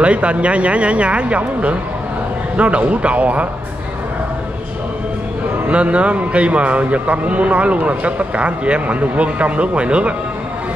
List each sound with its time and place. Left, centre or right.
0.0 s a man's voice: right
5.7 s a man's voice: right